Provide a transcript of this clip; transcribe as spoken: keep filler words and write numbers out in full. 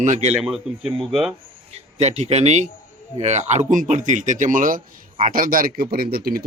न केल्यामुळं तुमचे मुग त्या ठिकाणी अ, अडकून पडतील. त्याच्यामुळं अठरा तारखेपर्यंत तुम्ही.